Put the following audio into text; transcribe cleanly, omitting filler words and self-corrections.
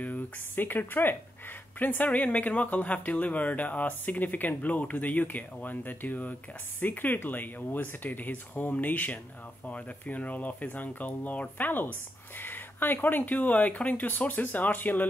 Duke's secret trip. Prince Harry and Meghan Markle have delivered a significant blow to the UK when the Duke secretly visited his home nation for the funeral of his uncle Lord Fellowes. According to sources, Archie and